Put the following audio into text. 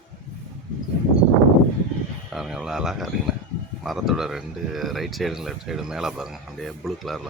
பாருங்கள் எவ்வளோ அழகாக இருக்குங்க. மரத்தோட ரெண்டு right side left side மேலே பாருங்கள், அப்படியே ப்ளூ கலரில்.